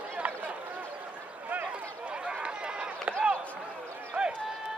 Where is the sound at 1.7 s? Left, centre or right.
Right.